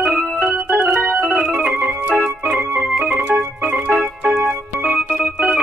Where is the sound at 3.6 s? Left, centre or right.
Right.